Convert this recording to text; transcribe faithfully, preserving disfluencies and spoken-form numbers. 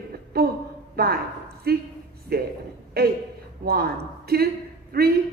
four, five, six, seven, eight. One, two, three.